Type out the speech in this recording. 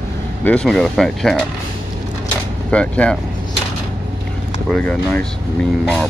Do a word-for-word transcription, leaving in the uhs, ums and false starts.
This one got a fat cap. Fat cap. But it got a nice mean marble.